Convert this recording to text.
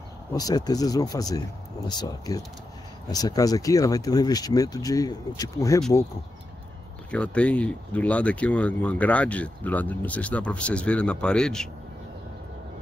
Com certeza eles vão fazer. Olha só, aqui, essa casa aqui ela vai ter um revestimento de tipo um reboco. Porque ela tem do lado aqui uma grade, do lado, não sei se dá para vocês verem na parede.